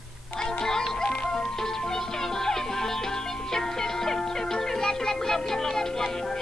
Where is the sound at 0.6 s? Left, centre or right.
Centre.